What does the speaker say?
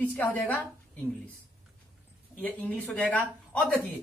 क्या हो जाएगा? इंग्लिश, ये इंग्लिश हो जाएगा। अब देखिए।